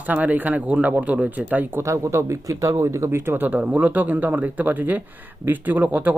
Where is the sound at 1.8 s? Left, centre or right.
Right.